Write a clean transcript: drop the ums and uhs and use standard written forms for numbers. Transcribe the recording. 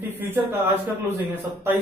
Future का आज का क्लोजिंग है 27।